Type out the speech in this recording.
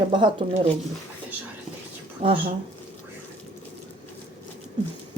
Я багато не роблю. А ти жарити її будеш? Ага.